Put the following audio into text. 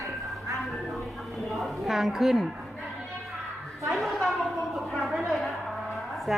ทางขึ้น ซ้ายมือตามวงกลมสุดทางได้เลยนะคะ